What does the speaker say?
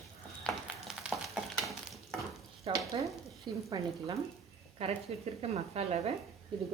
ஸ்டவ்வை சிம் பண்ணிக்கலாம். கரைச்சி வச்சுருக்க மசாலாவை இது.